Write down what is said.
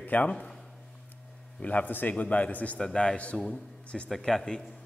Camp. We'll have to say goodbye to Sister Di soon, Sister Kathy.